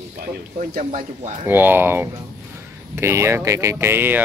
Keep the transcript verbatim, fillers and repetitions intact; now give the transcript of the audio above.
Có một trăm ba mươi quả. Wow. Cái cái cái cái.